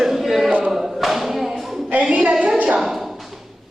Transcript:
Emila ciocia.